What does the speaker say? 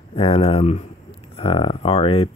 And RA.